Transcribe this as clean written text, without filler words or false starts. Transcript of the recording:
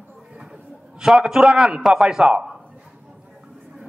Soal kecurangan, Pak Faisal.